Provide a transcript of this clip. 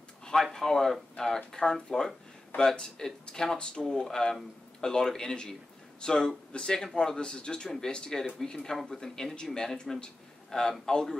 High power current flow, but it cannot store a lot of energy. So the second part of this is just to investigate if we can come up with an energy management algorithm.